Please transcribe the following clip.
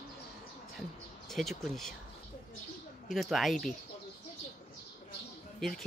참 재주꾼이셔. 이것도 아이비. 이렇게.